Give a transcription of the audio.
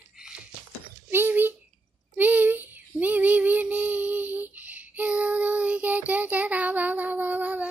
V V V V V V.